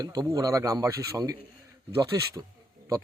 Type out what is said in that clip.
তবু ওনারা গ্রামবাসীর সঙ্গে যথেষ্ট।